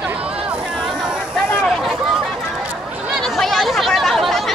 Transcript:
唔係啊，下個禮拜。